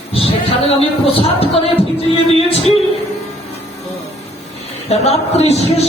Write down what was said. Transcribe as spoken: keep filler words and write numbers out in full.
সেখানে আমি প্রসাদ করে ভিজিয়ে দিয়েছি। রাত্রি শেষ।